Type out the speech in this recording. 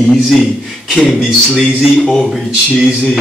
Easy, can't be sleazy or be cheesy.